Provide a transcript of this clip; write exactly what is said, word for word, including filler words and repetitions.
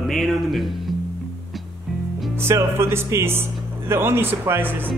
Man on the Moon. So for this piece, the only supplies is